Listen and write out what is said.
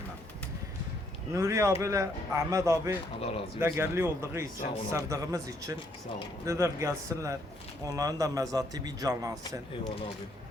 Nuri abiyle Ahmet abi Allah razı olsun. değerli olduğu için, Sağ ol abi. sevdiğimiz için Sağ ol. dedik gelsinler. Onların da mezatı bir canlansın. Eyvallah abi.